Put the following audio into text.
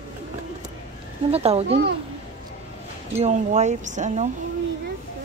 Ano ba tawag yun? Yung wipes, ano?